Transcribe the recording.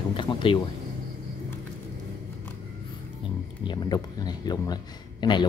Cũng cắt mất tiêu rồi. Giờ mình đục cái này lùng lại, cái này lùng.